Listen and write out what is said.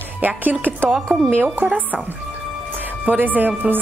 É aquilo que toca o meu coração. Por exemplo,